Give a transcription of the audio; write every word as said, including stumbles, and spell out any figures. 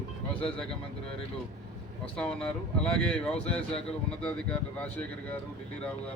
వ్యవసాయ శాఖ మంత్రి వర్యులు వస్తూ ఉన్నారు. అలాగే వ్యవసాయ శాఖలో ఉన్నతాధికారులు రాజశేఖర్ గారు, ఢిల్లీరావు గారు.